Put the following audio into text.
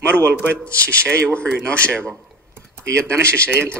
Mar walba shisheeye wuxuu inoo sheego iyo dana shisheeye inta.